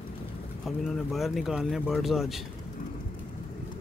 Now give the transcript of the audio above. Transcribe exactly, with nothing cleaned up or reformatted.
अब इन्होंने बाहर निकालने हैं बर्ड्स आज।